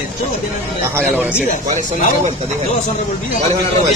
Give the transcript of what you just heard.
Todas vienen Ajá, ya lo voy a decir. ¿Cuáles son las revueltas? Todas son revolvidas. ¿Cuáles son las revueltas?